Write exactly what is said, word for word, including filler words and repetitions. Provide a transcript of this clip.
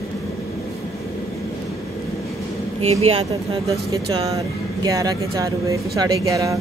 ये भी आता था दस के चार, ग्यारह के चार हुए, फिर साढ़े ग्यारह।